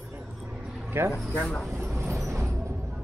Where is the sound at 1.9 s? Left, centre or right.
Right.